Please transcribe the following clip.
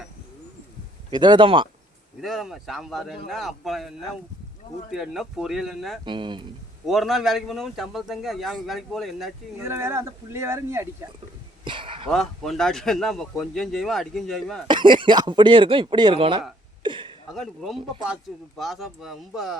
விதவிதமா. இதே நம்ம சாம்பார் என்ன, அப்பளம் என்ன, கூட்டு என்ன, பொரியல் என்ன. ஒரு நாள் வேலைக்கு போனோம் சம்பளத்தங்க ஏன் வேலைக்கு போகல, என்னாச்சு? இதுல வேற அந்த புள்ளைய வேற நீ அடிக்க. ஓ, கொண்டாட்டி இருந்தா கொஞ்சம் செய்வேன், அடிக்கும் செய்வேன். அப்படியும் இருக்கும், இப்படியும் இருக்கும். அதான் ரொம்ப பாசம் ரொம்ப.